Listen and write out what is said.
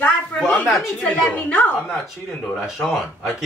For me, you need to let me know. I'm not cheating though. That's Sean. I keep.